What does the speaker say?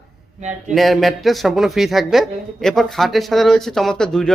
Mattress সম্পূর্ণ free থাকবে। এরপর খাটের সাথে রয়েছে চমৎকার দুই।